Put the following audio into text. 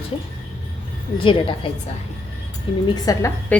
जिरं टाकायचं आहे. हे मी मिक्सरला पेस्ट.